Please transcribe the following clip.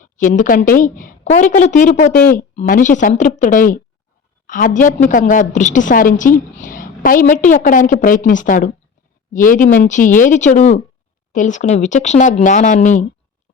ఎందుకంటే కోరికలు తీరిపోతే మనిషి సంతృప్తుడై ఆధ్యాత్మికంగా దృష్టి సారించి పై మెట్టు ఎక్కడానికి ప్రయత్నిస్తాడు. ఏది మంచి ఏది చెడు తెలుసుకునే విచక్షణ జ్ఞానాన్ని.